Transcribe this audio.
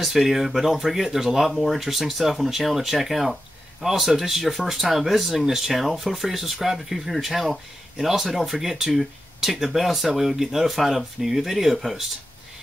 This video, but don't forget there's a lot more interesting stuff on the channel to check out. Also, if this is your first time visiting this channel, feel free to subscribe to Computer Channel, and also don't forget to tick the bell so that way you'll get notified of new video posts.